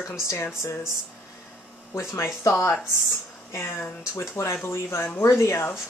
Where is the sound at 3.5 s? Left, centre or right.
Left.